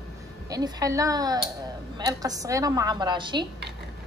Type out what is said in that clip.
يعني فحال معلقه صغيرة مع مراشي.